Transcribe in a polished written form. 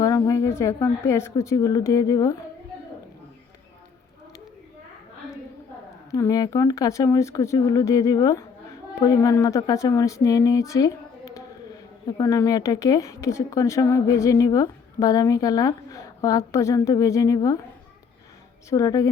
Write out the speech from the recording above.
গরম হয়ে গেছে, এখন পেঁয়াজ কুচিগুলো দিয়ে দেব। আমি এখন কাঁচামরিচ কুচিগুলো দিয়ে দিব। পরিমাণ মতো কাঁচামরিচ নিয়ে নিয়েছি। এখন আমি এটাকে কিছুক্ষণ সময় ভেজে নিব, বাদামি কালার ও আগ পর্যন্ত ভেজে নিব। চুলাটা।